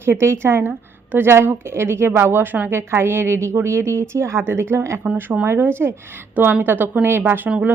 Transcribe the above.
খেতেই চায় না। তো যাই হোক, এদিকে বাবু আর সোনাকে খাইয়ে রেডি করিয়ে দিয়েছি। হাতে দেখলাম এখনও সময় রয়েছে, তো আমি ততক্ষণে এই বাসনগুলো।